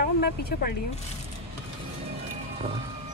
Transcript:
मैं पीछे पड़ रही हूँ।